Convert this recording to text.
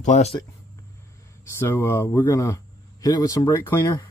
Plastic. So we're gonna hit it with some brake cleaner.